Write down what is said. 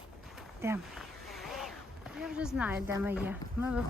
Йдемо. Я вже знаю, де ми є. Ми